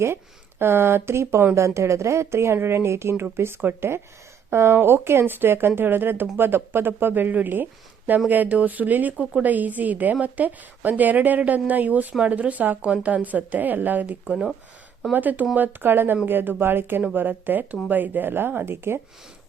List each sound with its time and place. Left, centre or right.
0.6 s a woman's voice: right